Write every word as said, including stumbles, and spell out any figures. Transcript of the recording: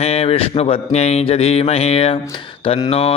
विष्णुपत्न्यै च धीमहि तन्नो।